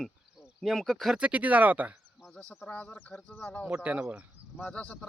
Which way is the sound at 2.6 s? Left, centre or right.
Centre.